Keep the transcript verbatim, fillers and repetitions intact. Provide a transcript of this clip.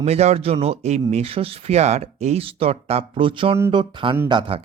কমে যাওয়ার জন্য এই মেসোস্ফিয়ার এই স্তরটা প্রচণ্ড ঠান্ডা থাকে।